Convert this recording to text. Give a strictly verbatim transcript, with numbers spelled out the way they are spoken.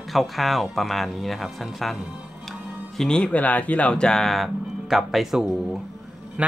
คร่าวๆประมาณนี้นะครับ สั้นๆ ทีนี้เวลาที่เราจะกลับไปสู่